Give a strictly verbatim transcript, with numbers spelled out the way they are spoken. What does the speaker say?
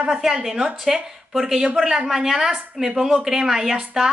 Facial de noche, porque yo por las mañanas me pongo crema y ya está.